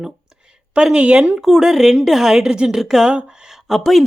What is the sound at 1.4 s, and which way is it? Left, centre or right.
A woman's voice, centre.